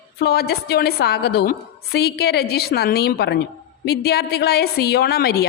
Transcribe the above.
ഫ്ലോജസ് Johnny സ്വാഗതവും CK Rajeesh നന്ദിയും പറഞ്ഞു. വിദ്യാർത്ഥികളായ സിയോണ മരിയ,